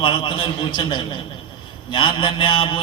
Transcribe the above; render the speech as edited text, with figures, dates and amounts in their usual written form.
വളർത്തുന്ന ഒരു പൂച്ച ഉണ്ടായിരുന്നു. ഞാൻ തന്നെ ആ